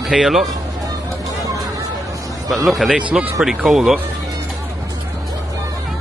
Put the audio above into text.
Here, look. But look at this, looks pretty cool, look.